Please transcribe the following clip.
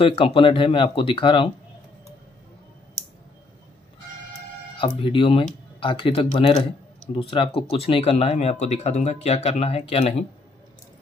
तो एक कंपोनेंट है, मैं आपको दिखा रहा हूँ। आप वीडियो में आखिरी तक बने रहे। दूसरा आपको कुछ नहीं करना है, मैं आपको दिखा दूंगा क्या करना है क्या नहीं।